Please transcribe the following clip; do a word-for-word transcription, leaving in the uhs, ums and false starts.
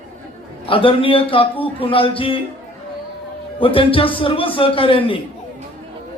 आदरणीय काकू कुणालजी व त्यांच्या सर्व सहकाऱ्यांनी.